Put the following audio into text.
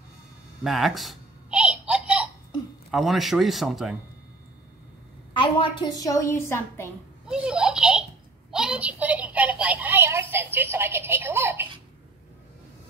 Max? Hey, what's up? I want to show you something. I want to show you something. Ooh, okay. Why don't you put it in front of my IR sensor so I can take a look?